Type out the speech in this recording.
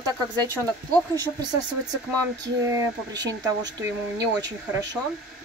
Так как зайчонок плохо еще присасывается к мамке по причине того, что ему не очень хорошо.